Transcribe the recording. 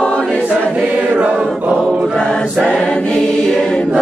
Is a hero, bold as any in the